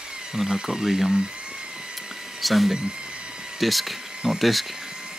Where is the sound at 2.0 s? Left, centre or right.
Centre.